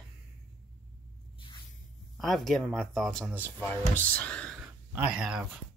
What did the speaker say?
I've given my thoughts on this virus. I have.